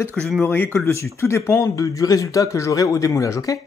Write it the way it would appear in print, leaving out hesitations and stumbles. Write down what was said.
Peut-être que je vais meringuer que le dessus. Tout dépend du résultat que j'aurai au démoulage, ok?